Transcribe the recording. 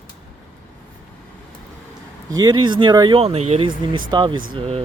Є різні райони, є різні міста.